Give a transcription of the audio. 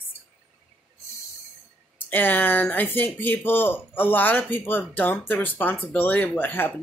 And I think a lot of people have dumped the responsibility of what happened.